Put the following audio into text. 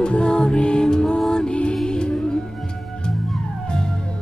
Glory morning.